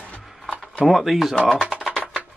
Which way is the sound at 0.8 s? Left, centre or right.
Centre.